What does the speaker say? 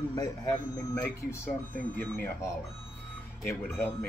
Having me make you something, give me a holler. It would help me.